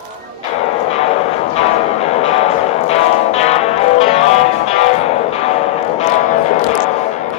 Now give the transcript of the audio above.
(no speech)